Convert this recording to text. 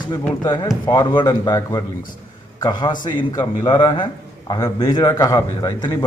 इसमें बोलता है forward and backward links, कहाँ से इनका मिला रहा है, अगर भेज रहा है कहाँ भेज रहा है, इतनी।